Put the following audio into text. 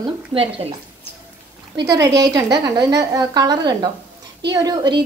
വരത്തില്ല. അപ്പോൾ ഇത് റെഡി ആയിട്ടുണ്ട്. കണ്ടോ, ഇതിന്റെ കളർ കണ്ടോ? ഈ ഒരു